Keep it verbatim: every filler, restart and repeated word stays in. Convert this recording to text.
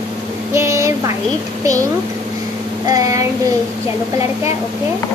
ये white, pink and yellow colour का है। ओके।